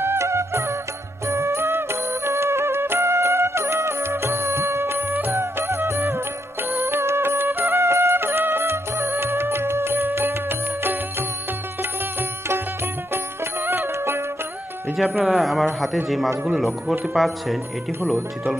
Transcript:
এই যে আপনারা আমার হাতে যে মাছগুলো লক্ষ্য করতে পারছেন, এটি হলো চিতল।